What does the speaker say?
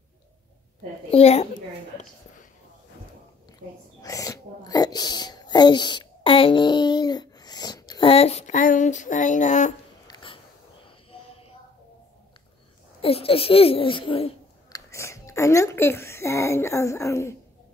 Perfect. Yeah. Thank you very much. Thanks. Bye-bye. I need a spider. This is this one. I'm not a big fan of.